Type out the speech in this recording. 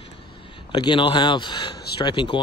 Again, I'll have striping